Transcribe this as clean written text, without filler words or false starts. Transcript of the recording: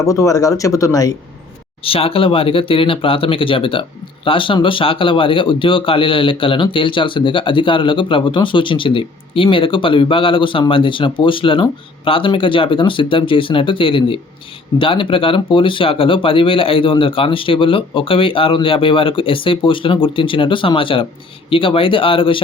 ప్రభుత్వ వర్గాలు చెబుతున్నాయి. శాఖల వారీగా తేలిన ప్రాథమిక జాబితా. రాష్ట్రంలో శాఖల వారీగా ఉద్యోగ ఖాళీల లెక్కలను తేల్చాల్సిందిగా అధికారులకు ప్రభుత్వం సూచించింది. ఈ మేరకు పలు విభాగాలకు సంబంధించిన పోస్టులను ప్రాథమిక జాబితాను సిద్ధం చేసినట్టు తేలింది. దాని ప్రకారం పోలీసు శాఖలో 10,500 కానిస్టేబుళ్లు, 1,650 వరకు ఎస్ఐ పోస్టులను గుర్తించినట్టు సమాచారం. ఇక వైద్య ఆరోగ్య.